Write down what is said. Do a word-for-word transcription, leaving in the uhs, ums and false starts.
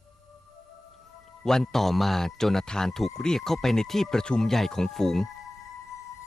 วันต่อมาโจนาธานถูกเรียกเข้าไปในที่ประชุมใหญ่ของฝูง